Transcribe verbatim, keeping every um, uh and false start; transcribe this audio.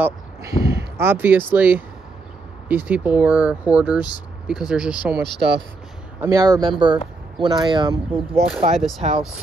Obviously, these people were hoarders because there's just so much stuff. I mean, I remember when I um, would walk by this house.